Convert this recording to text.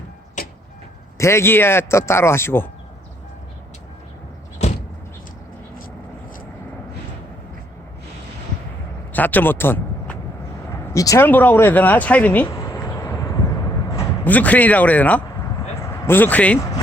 배기에 또 따로 하시고. 4.5톤. 이 차는 뭐라고 그래야 되나? 차 이름이? 무슨 크레인이라고 그래야 되나? 무슨 크레인?